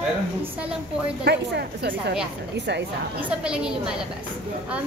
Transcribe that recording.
Isa lang po or dalawa? Ay, isa. Sorry, sorry. Yeah. Isa, isa. Isa pa lang yung lumalabas.